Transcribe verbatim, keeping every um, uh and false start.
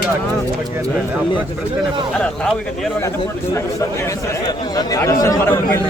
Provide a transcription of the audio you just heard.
ಅಲ್ಲ, ತಾವು ಈಗ ನೇರವಾಗಿ ಅನ್ನಪೂರ್ಣೇಶ್ವರಿ.